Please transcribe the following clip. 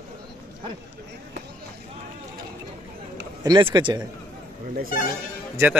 ఎన్ని వేసుకొచ్చా జత?